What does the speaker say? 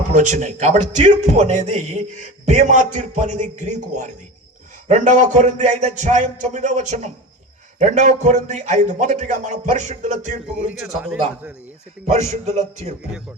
వచ్చినాయి. కాబట్టి తీర్పు అనేది, బీమా తీర్పు అనేది గ్రీకు వారిది. 2వ కొరింథీ 5 అధ్యాయం 9వ వచనం. 2వ కొరింథీ 5. మొదటిగా మనం పరిశుద్ధుల తీర్పు గురించి చదువుదాం. పరిశుద్ధుల తీర్పు.